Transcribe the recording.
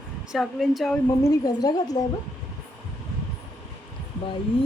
शाकलेंच्या मम्मीने गजरा घातलाय बघ बाई.